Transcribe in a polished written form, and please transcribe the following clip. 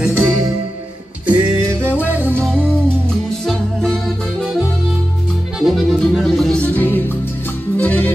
Ti te veo hermosa, como una de las mil.